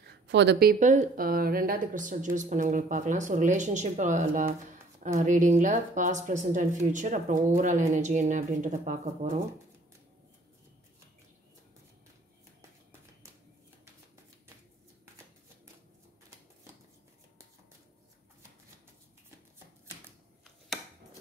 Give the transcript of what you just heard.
For the people ரெண்டாவது crystal choose பண்ணவங்களுக்கு பார்க்கலாம். So relationship ரீடிங்கில் past, present and future, அப்புறம் ஓவரால் எனர்ஜி என்ன அப்படின்றத பார்க்க போகிறோம்.